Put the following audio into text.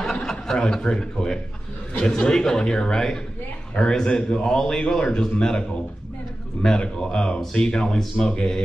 Probably pretty quick. It's legal here, right? Yeah. Or is it all legal or just medical? Medical. Medical. Oh, so you can only smoke it.